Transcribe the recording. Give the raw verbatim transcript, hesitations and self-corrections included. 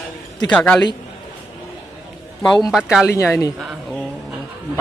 Tiga kali. Mau empat kalinya ini. Oh.